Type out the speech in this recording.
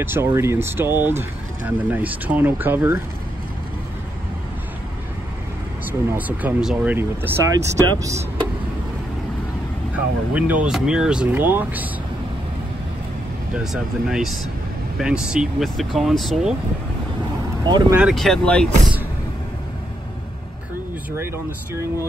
It's already installed, and the nice tonneau cover. This one also comes already with the side steps, power windows, mirrors, and locks. It does have the nice bench seat with the console, automatic headlights, cruise right on the steering wheel.